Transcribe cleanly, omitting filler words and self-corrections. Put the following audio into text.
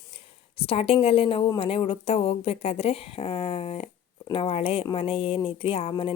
ಸ್ಟಾರ್ಟಿಂಗಲ್ಲೇ ನಾವು ಮನೆ ಹುಡುಕ್ತಾ ಹೋಗಬೇಕಾದ್ರೆ ನಾವು ಹಳೆ ಮನೆ ಏನಿದ್ವಿ ಆ ಮನೆ.